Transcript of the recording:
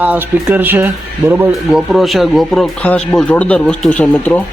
આ સ્પીકર છે, બરોબર. ગોપ્રો છે, ગોપ્રો ખાસ બહુ જોરદાર વસ્તુ છે મિત્રો.